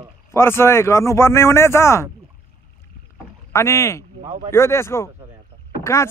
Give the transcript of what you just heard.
प्रश्रय गर्नुपर्ने हुनेछ। अनि यो देशको कहाँ।